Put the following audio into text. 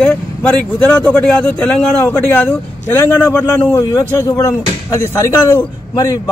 మరి గుజరాత్ ఒకటి కాదు, తెలంగాణ ఒకటి కాదు. తెలంగాణ పట్ల నువ్వు వివక్ష చూపడం అది సరికాదు. మరి.